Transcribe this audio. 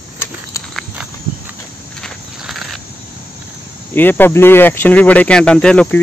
एह् public reaction B बड़े घैंट आंदे, लोकी।